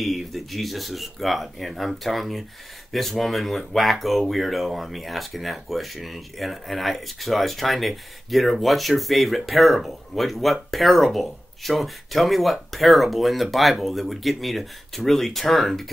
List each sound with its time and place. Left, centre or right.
0.0 s speech: centre